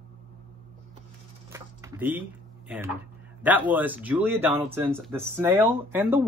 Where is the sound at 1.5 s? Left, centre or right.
Centre.